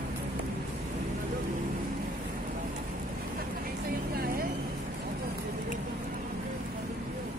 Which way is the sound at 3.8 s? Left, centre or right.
Right.